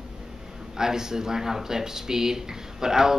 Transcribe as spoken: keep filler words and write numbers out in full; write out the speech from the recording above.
Obviously learn how to play up to speed, but I will.